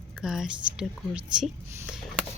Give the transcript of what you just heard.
কাজটা করছি।